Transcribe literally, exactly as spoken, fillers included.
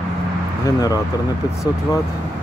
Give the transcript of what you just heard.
Генератор на п'ятсот ват.